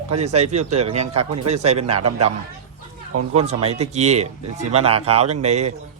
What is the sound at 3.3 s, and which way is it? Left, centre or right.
Speech, centre.